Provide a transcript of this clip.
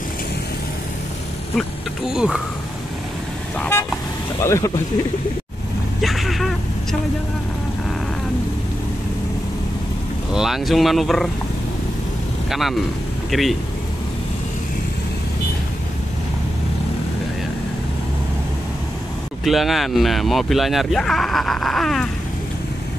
Aduh. Salah lewat masih. Ya, salah jalan. Langsung manuver kanan, kiri. Ya. Gelangan, nah, mobil anyar. Ya.